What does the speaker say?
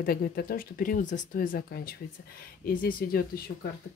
Это говорит о том, что период застоя заканчивается. И здесь идет еще карта.